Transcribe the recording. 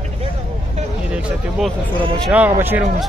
ये देख सकते हो बहुत खूबसूरत बच्चे। हाँ बच्चे।